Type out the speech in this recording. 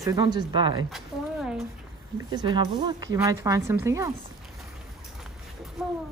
So don't just buy. Why? Because we have a look. You might find something else.